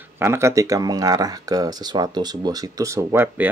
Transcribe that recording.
Karena ketika mengarah ke sesuatu sebuah situs web ya,